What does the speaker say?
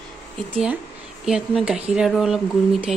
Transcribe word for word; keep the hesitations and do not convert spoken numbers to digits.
এতিয়া ইয়াত মই গাখীৰ আৰু অলপ গুৰ মিঠাই।